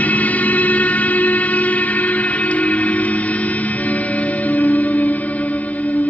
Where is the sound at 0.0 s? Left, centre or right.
Left.